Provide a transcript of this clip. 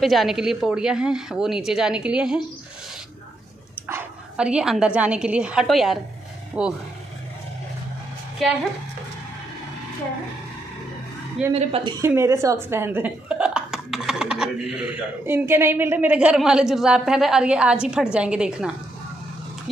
पे जाने के लिए पौड़ियाँ हैं, वो नीचे जाने के लिए हैं और ये अंदर जाने के लिए। हटो यार, वो क्या है, क्या है? ये मेरे पति मेरे सॉक्स पहन रहे हैं, इनके नहीं मिल रहे, मेरे घर वाले जुर्राब पहन रहे हैं और ये आज ही फट जाएंगे देखना।